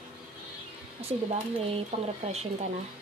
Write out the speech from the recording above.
Kasi diba may pang-refreshing ka na.